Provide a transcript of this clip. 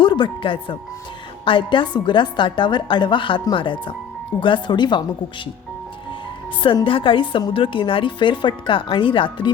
भटकायचं. आयत्या सुग्रास ताटावर आडवा हात मारायचा, उगाच थोडी वामकुक्षी. संध्याकाळी समुद्रकिनारी फेरफटका आणि रात्री.